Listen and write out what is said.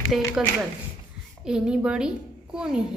ते कझन. एनीबडी, कोणीही.